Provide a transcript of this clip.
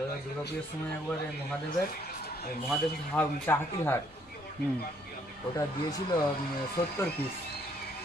দুর্গাপুজোর সময় একবার মহাদেবের, ওই মহাদেবের হাতির হাড়, ওটা দিয়েছিল 70 পিস।